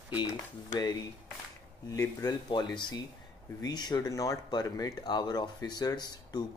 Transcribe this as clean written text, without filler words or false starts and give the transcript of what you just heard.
A very liberal policy. We should not permit our officers to